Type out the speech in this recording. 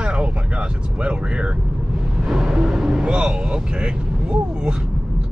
Oh my gosh, it's wet over here. Whoa, okay. Woo.